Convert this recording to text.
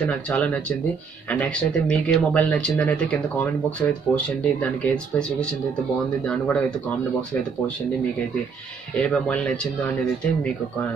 నాకు చాలా నచ్చింది. అండ్ నెక్స్ట్ అయితే మీకు ఏ మొబైల్ నచ్చిందని అయితే కింద కామెంట్ బాక్స్లో అయితే పోస్ట్ చేయండి. దానికి ఏ స్పెసిఫికేషన్ అయితే బాగుంది దాన్ని కూడా అయితే కామెంట్ బాక్స్లో అయితే పోస్ట్ చేయండి. మీకైతే ఏ మొబైల్ నచ్చిందో అనేది అయితే మీకు.